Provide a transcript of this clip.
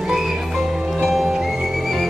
(no speech)